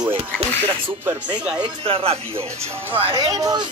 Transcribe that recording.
Ultra super mega extra rápido. Lo haremos.